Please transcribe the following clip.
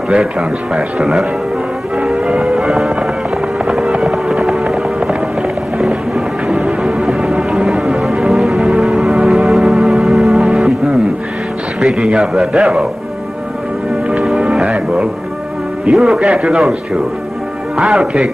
Their tongues fast enough. Speaking of the devil. Hey, Bull, you look after those two. I'll take